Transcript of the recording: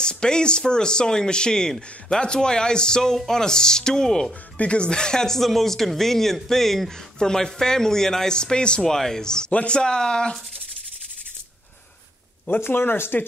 Space for a sewing machine. That's why I sew on a stool, because that's the most convenient thing for my family and I space-wise. Let's learn our stitch.